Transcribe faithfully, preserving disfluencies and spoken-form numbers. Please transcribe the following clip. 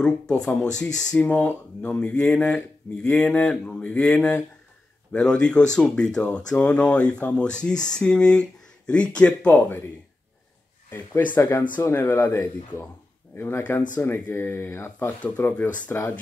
Gruppo famosissimo, non mi viene, mi viene, non mi viene, ve lo dico subito, sono i famosissimi Ricchi e Poveri e questa canzone ve la dedico. È una canzone che ha fatto proprio strage.